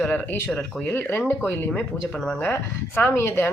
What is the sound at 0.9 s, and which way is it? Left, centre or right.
Speech, left.